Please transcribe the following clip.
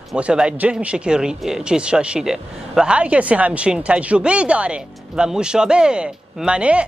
متوجه می‌شه که چیز شاشیده و هر کسی همچین تجربه داره و مشابه منه.